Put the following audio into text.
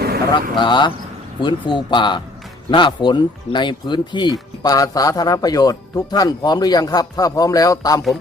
รักษาฟื้นฟูป่า หน้าฝนในพื้นที่ป่าสาธารณประโยชน์ทุกท่านพร้อมหรือยังครับ ถ้าพร้อมแล้วตามผม